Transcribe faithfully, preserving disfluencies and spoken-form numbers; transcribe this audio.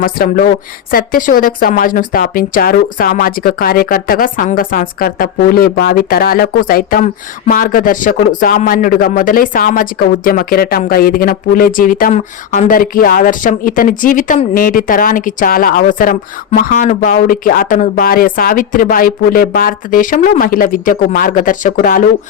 సంవత్సరంలో సత్యశోధక్ సమాజ్ను స్థాపించారు. సామాజిక కార్యకర్తగా, సంఘ సంస్కర్త పూలే భావి తరాలకు సైతం మార్గదర్శకుడు. సామాన్యుడిగా మొదలై సామాజిక ఉద్యమ కిరటంగా ఎదిగిన పూలే జీవితం అందరికీ ఆదర్శం. ఇతని జీవితం నేటి తరానికి చాలా అవసరం. మహానుభావుడికి అతను భార్య సావిత్రిబాయి పూలే భారతదేశంలో మహిళ విద్యకు మార్గదర్శకురాలు.